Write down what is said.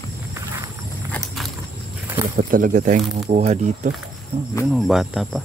Wala pa talaga tayong makukuha dito. Oh, yun oh, bata pa.